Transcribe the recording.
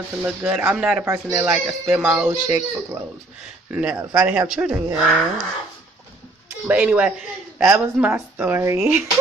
To look good. I'm not a person that like to spend my whole check for clothes. No, if I didn't have children, yeah. But anyway, that was my story.